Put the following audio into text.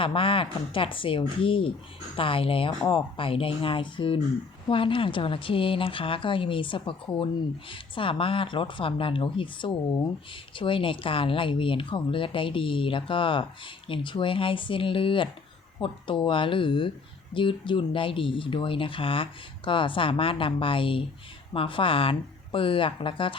ามารถกำจัดเซลล์ที่ตายแล้วออกไปได้ง่ายขึ้น ว่านหางจระเข้นะคะ ก็ยังมีสรรพคุณ สามารถลดความดันโลหิตสูง ช่วยในการไหลเวียนของเลือดได้ดี แล้วก็ยังช่วยให้เส้นเลือดหดตัวหรือยืดหยุ่นได้ดีอีกด้วยนะคะ ก็สามารถนำใบ มาฝานเปลือกแล้วก็